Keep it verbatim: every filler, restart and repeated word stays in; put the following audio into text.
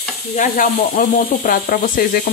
Já já eu monto o prato pra vocês verem como.